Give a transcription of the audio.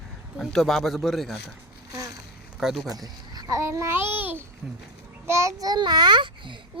आणि तो बाबाचं बरं आहे का आता? हा. काय दुखात आहे? अरे नाही, त्याचं ना.